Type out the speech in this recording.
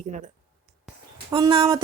ഒന്നാമത്തെ.